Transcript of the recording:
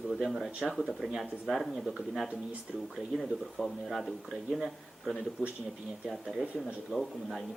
Володимира Чеху та прийняти звернення до Кабінету Міністрів України, до Верховної Ради України про недопущення підняття тарифів на житлово-комунальні.